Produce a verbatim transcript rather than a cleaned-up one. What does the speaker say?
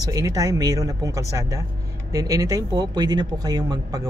So anytime mayroon na pong kalsada. Then anytime po, pwede na po kayong magpagawa.